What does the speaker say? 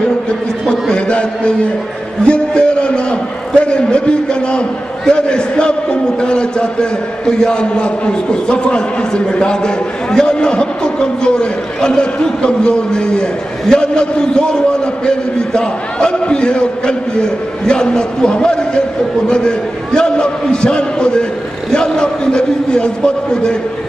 उनके किस्मत में हिदायत नहीं है। ये तेरा नाम, तेरे नबी का नाम, तेरे इस्लाम को मिटाना चाहते हैं, तो या अल्लाह तू उसको सफ़ा हस्ती से मिटा दे। या अल्लाह हम तो कमज़ोर हैं, अल्लाह तू कमज़ोर नहीं है। या अल्लाह तू जोर वाला पहले भी था, अब भी है और कल भी है। या अल्लाह तू हमारी गैरतों को न दे, या अल्लाह अपनी शान को दे, या अल्लाह अपनी नबी की अज़मत को दे।